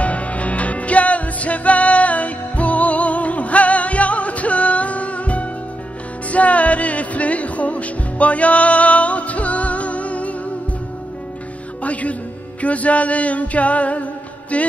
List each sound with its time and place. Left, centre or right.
0.0 s music: left
11.8 s music: left
12.6 s a sound: left